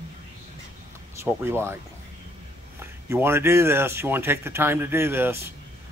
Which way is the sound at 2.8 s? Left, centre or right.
Centre.